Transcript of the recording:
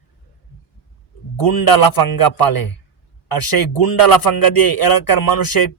গুন্ডা লাফাঙ্গা পালে, আর সেই গুন্ডা লাফাঙ্গা দিয়ে এলাকার মানুষের।